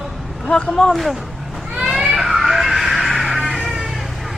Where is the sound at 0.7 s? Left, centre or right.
Centre.